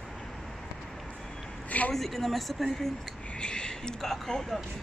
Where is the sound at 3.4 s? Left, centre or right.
Left.